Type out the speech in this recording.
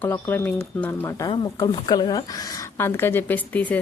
ఒక్కలు మింగుతుంది అనమాట, ముక్కలు ముక్కలుగా. అందుకని చెప్పేసి.